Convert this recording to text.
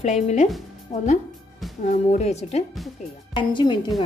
ഫ്ലെയിമിൽ ഒന്ന് മൂടി വെച്ചിട്ട് കുക്ക് ചെയ്യാം. 5 മിനിറ്റ്.